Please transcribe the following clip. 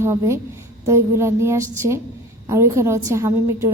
হবে, তো ওইগুলা নিয়ে আসছে। আর ওইখানে হচ্ছে হামিম একটু।